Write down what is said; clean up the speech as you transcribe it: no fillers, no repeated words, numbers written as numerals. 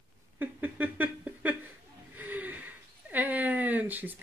And she's